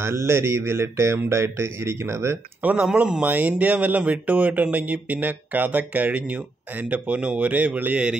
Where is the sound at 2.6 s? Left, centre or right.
Centre.